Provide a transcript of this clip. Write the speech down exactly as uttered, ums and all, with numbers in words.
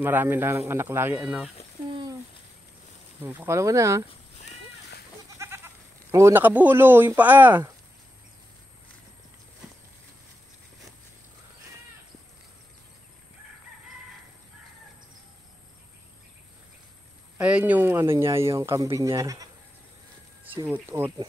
Marami na ng anak lagi, ano. Hmm. Pakala mo na, ah. Oh, nakabulo yung paa. Ayan yung ano niya, yung kambing niya. Si Ut-Ut.